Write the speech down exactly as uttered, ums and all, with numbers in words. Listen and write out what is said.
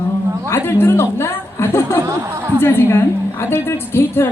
아들들은 없나? 아들들 부자지간. 아들들 데이트.